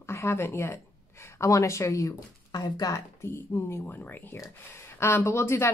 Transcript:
I haven't yet. I want to show you. I've got the new one right here. But we'll do that.